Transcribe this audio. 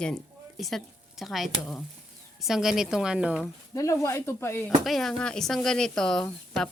Yan. Isa, tsaka ito, oh. Isang ganitong ano. Dalawa ito pa eh. O, kaya nga, isang ganito. Tapos,